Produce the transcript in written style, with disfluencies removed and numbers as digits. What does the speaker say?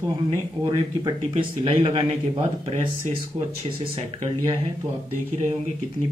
तो हमने ओवरवेब की पट्टी पे सिलाई लगाने के बाद प्रेस से इसको अच्छे से सेट कर लिया है। तो आप देख ही रहे होंगे कितनी